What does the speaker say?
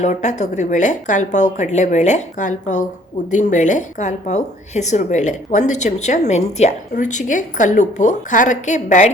ಲೋಟ ತೊಗರಿಬೇಳೆ, ಕಾಲು ಪಾವು ಕಡಲೆಬೇಳೆ, ಕಾಲು ಪಾವು ಉದ್ದಿನಬೇಳೆ, ಕಾಲು ಪಾವು ಹೆಸರುಬೇಳೆ, 1 ಚಮಚ ಮೆಂತ್ಯ, ರುಚಿಗೆ ಕಲ್ಲುಪ್ಪು, ಖಾರಕ್ಕೆ.